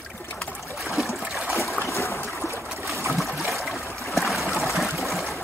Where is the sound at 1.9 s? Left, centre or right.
Left.